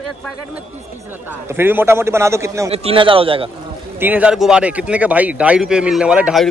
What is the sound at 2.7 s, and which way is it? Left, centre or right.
Speech, centre.